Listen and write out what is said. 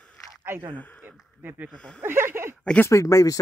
I don't know, they're beautiful. I guess we'd maybe